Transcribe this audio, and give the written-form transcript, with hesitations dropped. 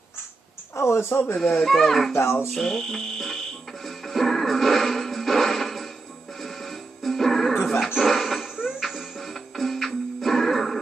I was hoping to go with Bowser. Goodbye.